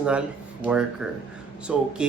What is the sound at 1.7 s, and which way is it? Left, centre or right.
Speech, centre.